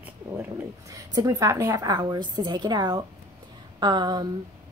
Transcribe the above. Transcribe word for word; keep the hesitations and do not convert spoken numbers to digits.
Literally. It took me five and a half hours to take it out. Um,